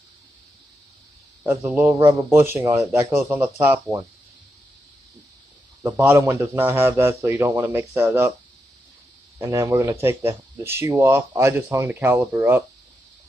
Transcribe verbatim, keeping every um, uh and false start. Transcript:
Has a little rubber bushing on it. That goes on the top one. The bottom one does not have that, so you don't want to mix that up. And then we're gonna take the, the shoe off. I just hung the caliper up.